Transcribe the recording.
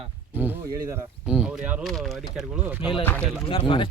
ಇವ್ರು ಹೇಳಿದಾರ. ಅವ್ರು ಯಾರು ಅಧಿಕಾರಿಗಳು.